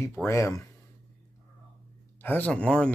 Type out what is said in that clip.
Ram hasn't learned.